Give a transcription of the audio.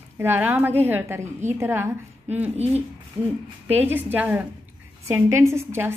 ಇದು ಆರಾಮಾಗೆ ಹೇಳ್ತಾರೆ. ಈ ಥರ ಈ ಪೇಜಸ್ ಸೆಂಟೆನ್ಸಸ್ ಜಾಸ್ತಿ.